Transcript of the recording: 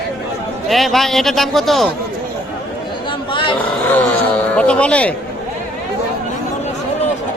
এ ভাই, এটার দাম কত? কত বলে?